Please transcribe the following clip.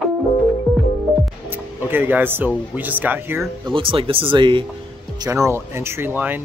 Okay guys, so we just got here. It looks like this is a general entry line.